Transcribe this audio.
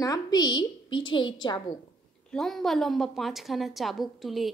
নামবি পিঠেই চাবুক, লম্বা লম্বা পাঁচখানা চাবুক তুলে।